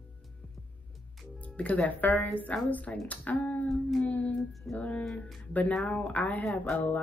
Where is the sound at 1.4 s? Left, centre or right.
Left.